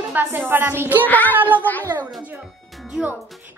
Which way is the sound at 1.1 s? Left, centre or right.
Left.